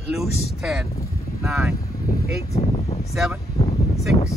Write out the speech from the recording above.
Loose. 10, 9, 8, 7, 6.